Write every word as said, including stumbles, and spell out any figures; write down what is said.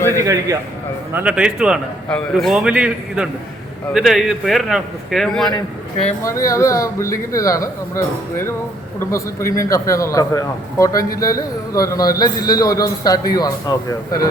കഴിക്കുക, നല്ല ടേസ്റ്റുമാണ്. ഒരു ഹോമിലി ഇതുണ്ട്. ഇതിന്റെ ഈ പേരിനാ K M Mani. K M Mani, അത് ബിൽഡിങ്ങിന്റെ ഇതാണ്. നമ്മുടെ പേര് കുടുംബശ്രീ പ്രീമിയം കഫേ എന്നുള്ളതാണ്. കഫേ, ആ. കോട്ടയം ജില്ലയിൽ ഒരെണ്ണം, എല്ലാ ജില്ലയിലും ഓരോന്ന് സ്റ്റാർട്ട് ചെയ്യുവാണ്. Okay okay.